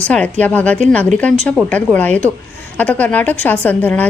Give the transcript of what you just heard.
पावसाळ्यात या भागातील नागरिकांच्या पोटात गोळा येतो. आता कर्नाटक शासन धरणा.